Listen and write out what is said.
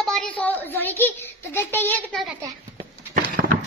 बारी जोई की, तो देखते हैं ये कितना कहता है।